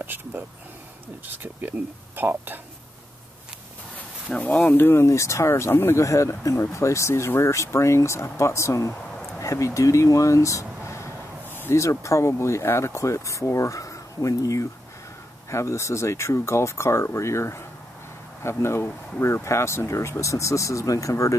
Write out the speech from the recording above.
But it just kept getting popped. Now while I'm doing these tires, I'm going to go ahead and replace these rear springs. I bought some heavy duty ones. These are probably adequate for when you have this as a true golf cart where you have no rear passengers, but since this has been converted